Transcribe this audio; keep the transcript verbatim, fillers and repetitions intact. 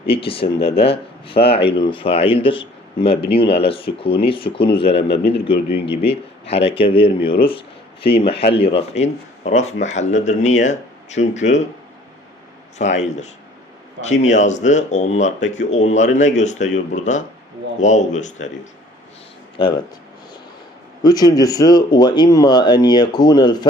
İkisinde de failun faildir. Mebniyun ala sukuni, sukun üzere mebnidir. Gördüğün gibi hareke vermiyoruz. Fi mahalli raf'in, raf mahallidir. Niye? Çünkü faildir. Kim yazdı? Onlar. Peki onları ne gösteriyor burada? Vav. Vav gösteriyor. Evet. Üçüncüsü ve imma en yekunel.